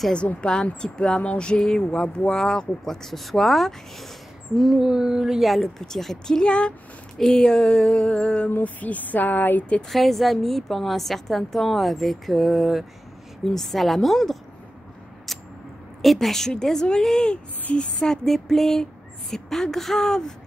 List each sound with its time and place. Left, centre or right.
0.4 s a woman's voice: centre
4.8 s a woman's voice: centre
8.5 s speech: left
9.8 s a woman's voice: centre
15.3 s a sound: centre
16.0 s speech: centre